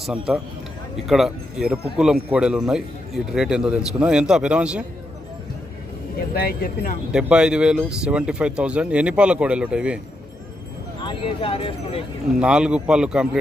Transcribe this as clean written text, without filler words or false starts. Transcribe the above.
సంత. ఇక్కడ ఎరుపు కులం కోడెలు ఉన్నాయి. వీటి రేట్ ఎంతో తెలుసుకుందాం. ఎంత పెద్ద మనిషి? 75 చెప్పిన. 75,000, 75,000. ఎన్ని పాల కోడెలు ఉంటాయి ఇవి? 4 పాలు కంప్లీట్.